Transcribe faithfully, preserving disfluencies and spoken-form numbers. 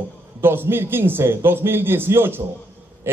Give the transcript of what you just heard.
dos mil quince dos mil dieciocho.